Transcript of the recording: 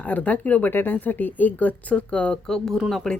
अर्धा किलो बटाट्यांसाठी एक गच्च कप भरून आपण.